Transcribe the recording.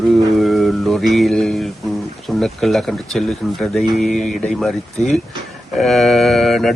ஒரு லொரியில் சுண்ணக்கல் அகன்று செல்லுகின்றதை இடைமறித்து.